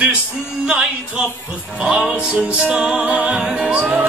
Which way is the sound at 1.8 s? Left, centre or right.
Right.